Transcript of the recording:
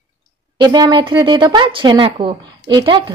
ଏବେ ଆମେ ଏଥିରେ ଦେଇଦେବା ଛେନାକୁ। ଏଇଟା।